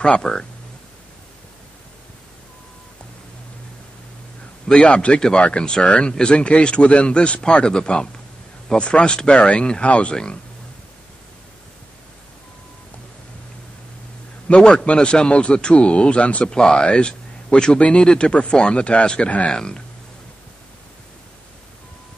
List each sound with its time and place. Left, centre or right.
0.0 s speech: centre
4.7 s speech: left
14.5 s speech: centre